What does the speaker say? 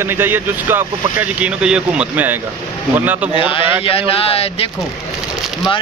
करनी चाहिए जिसका आपको पक्का यकीन हो कि ये हुकूमत में आएगा, वरना तो वोट ज़ाया करने वाली बात। देखो।